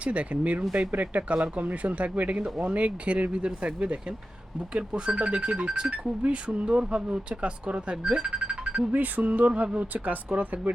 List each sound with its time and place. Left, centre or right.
0.0 s speech: right
8.9 s music: right
9.6 s speech: right